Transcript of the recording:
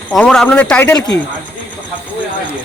অমর, আপনাদের টাইটেল কি?